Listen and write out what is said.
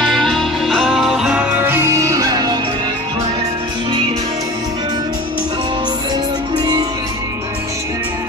How hard elaborate plans we had of everything that stands.